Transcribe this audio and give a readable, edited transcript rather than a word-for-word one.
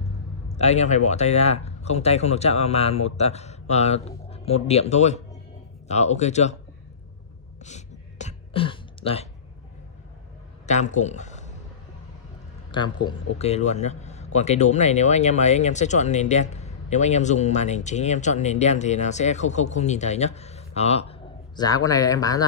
Đây, anh em phải bỏ tay ra, không tay không được chạm vào màn một điểm thôi. Đó, ok chưa? Đây. Cam khủng. Cam khủng ok luôn nhá. Còn cái đốm này nếu anh em ấy, anh em sẽ chọn nền đen. Nếu anh em dùng màn hình chính anh em chọn nền đen thì nó sẽ không nhìn thấy nhá. Đó. Giá con này là em bán ra.